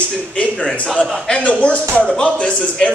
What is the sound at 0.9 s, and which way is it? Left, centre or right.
A man's voice, centre.